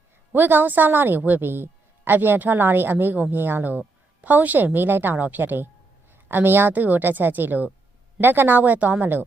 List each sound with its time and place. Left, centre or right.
0.3 s a woman's voice: right